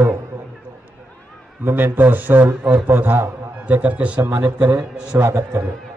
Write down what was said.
Memento, shawl और पौधा देकर के सम्मानित करें, स्वागत करें।